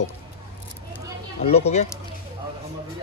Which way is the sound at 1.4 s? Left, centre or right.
Left.